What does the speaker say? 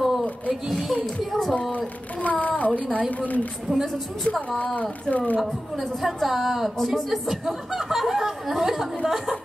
애기 저 꼬마 어린 아이분 보면서 춤추다가 그쵸. 앞부분에서 살짝 실수했어요. 고백합니다.